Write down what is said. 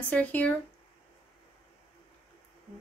Answer here.